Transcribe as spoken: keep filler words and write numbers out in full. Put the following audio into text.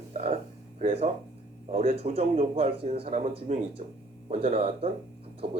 그래서 우리가 조정 요구할 수 있는 사람은 두 명이 있죠. 먼저 나왔던 국토부.